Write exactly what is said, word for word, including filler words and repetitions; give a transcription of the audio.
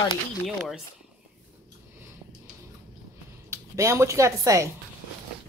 Already eating yours. Bam, what you got to say?